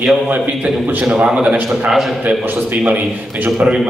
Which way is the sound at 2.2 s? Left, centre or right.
Right.